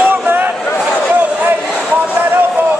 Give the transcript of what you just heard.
Hey, you can pop that elbow.